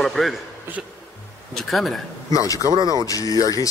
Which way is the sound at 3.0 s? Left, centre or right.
Left.